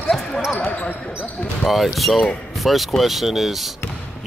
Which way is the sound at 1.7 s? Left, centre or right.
Centre.